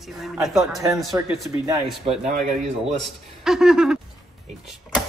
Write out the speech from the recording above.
I thought 10 circuits would be nice, but now I got to use a list. H.